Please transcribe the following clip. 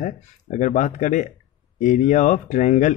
है। अगर बात करें area of triangle.